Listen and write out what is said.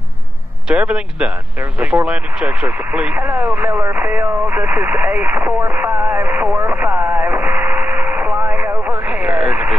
So everything's done. The four landing checks are complete. Hello, Miller Field. This is 84545 flying overhead. Air conditioning.